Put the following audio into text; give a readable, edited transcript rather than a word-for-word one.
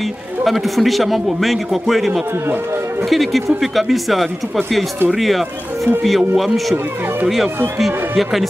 Ametufundisha mambo mengi kwa kweli makubwa, lakini kifupi kabisa alitupa pia historia fupi ya uamsho, historia fupi ya kanisa.